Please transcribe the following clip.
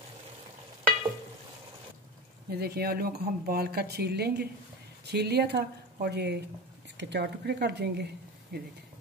ये देखिए आलूओं को हम बाल कर छील लेंगे। छील लिया था और ये इसके चार टुकड़े कर देंगे। ये देखिए।